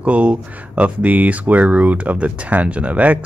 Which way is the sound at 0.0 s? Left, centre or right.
Right.